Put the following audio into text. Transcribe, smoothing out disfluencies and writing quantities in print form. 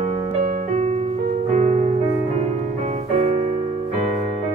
(no speech)